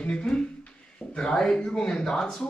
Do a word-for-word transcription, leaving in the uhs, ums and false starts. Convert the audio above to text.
Techniken. Drei Übungen dazu.